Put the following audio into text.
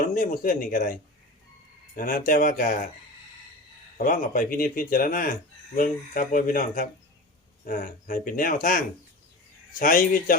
นำนี่เมื่อคืนนี่ก็ได้ นะ แต่ว่าก็ลองเอาไปพินิจพิจารณาเบิ่งครับพ่อพี่น้องครับ ให้เป็นแนวทาง ใช้วิจา